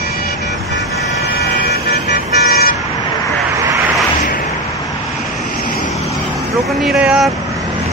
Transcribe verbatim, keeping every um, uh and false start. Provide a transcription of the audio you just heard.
रुक नहीं रहे यार।